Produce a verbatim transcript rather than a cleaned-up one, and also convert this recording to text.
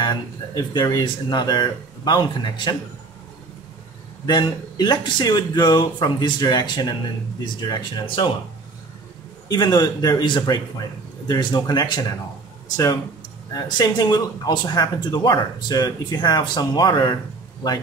And if there is another bound connection, then electricity would go from this direction and then this direction and so on. Even though there is a breakpoint, there is no connection at all. So uh, same thing will also happen to the water. So if you have some water like